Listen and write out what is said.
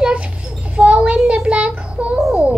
Just fall in the black hole.